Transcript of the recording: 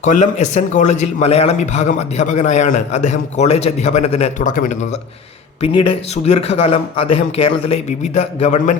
കൊല്ലം SN കോളേജിൽ മലയാളം വിഭാഗം അധ്യാപകനായാണ് അദ്ദേഹം കോളേജ് അധ്യാപനത്തിന് തുടക്കമിടുന്നത്. പിന്നീട് സുദീർഘകാലം അദ്ദേഹം കേരളത്തിലെ വിവിധ ഗവൺമെൻറ്